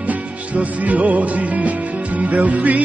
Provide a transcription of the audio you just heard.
Што си оди делфин.